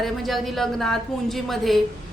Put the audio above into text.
म्हणजे अगदी लग्नात, मुंजीमध्ये.